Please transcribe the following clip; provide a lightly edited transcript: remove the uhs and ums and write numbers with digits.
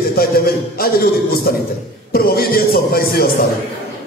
Taj temelj. Ajde ljudi, ustanite. Prvo vi djeco, pa i svi ostali.